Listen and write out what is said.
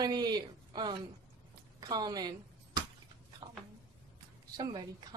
Funny, common. Somebody.